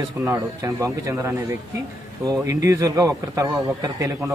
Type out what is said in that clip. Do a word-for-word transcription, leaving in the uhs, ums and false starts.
చేసుకున్నాడు. బంకు చంద్ర అనే వ్యక్తి ఓ ఇండివిజువల్గా ఒక్కరి తర్వాత ఒక్కరు తెలియకుండా.